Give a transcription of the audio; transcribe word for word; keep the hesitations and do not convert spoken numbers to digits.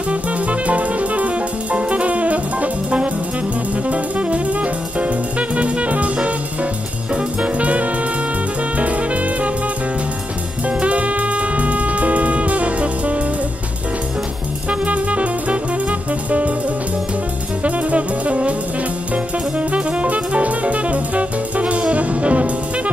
(no speech)